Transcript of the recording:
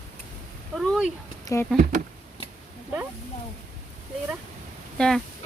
Aroy! Kahit na. Da? Lira. Tara.